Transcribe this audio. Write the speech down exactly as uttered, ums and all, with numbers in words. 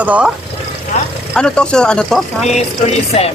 To? Ano to? Sa ano to? Miss Tourism.